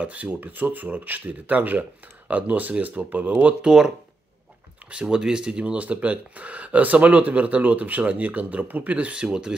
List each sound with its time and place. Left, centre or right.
0.0 s speech: right
3.6 s speech: centre
5.1 s speech: right
5.8 s speech: right
9.1 s speech: right